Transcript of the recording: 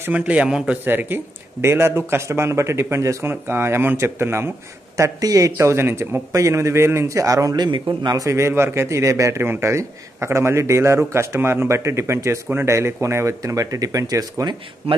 Approximately amount వచ్చేసరికి dealer కస్టమర్ని బట్టి డిపెండ్ చేసుకుని అమౌంట్ చెప్తున్నాము. 38,000 నుంచి 38,000 నుంచి అరౌండ్లీ మీకు 40,000 వరకు అయితే ఇదే బ్యాటరీ ఉంటుంది. అక్కడ మళ్ళీ డీలరు కస్టమర్ని బట్టి డిపెండ్ చేసుకుని, డైలీ కొనే వ్యక్తిని బట్టి డిపెండ్ చేసుకుని మళ్ళీ.